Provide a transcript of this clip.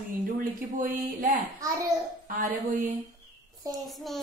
വീണ്ടും ഉള്ളിക്ക് പോയി അല്ലേ? ആരെ പോയി?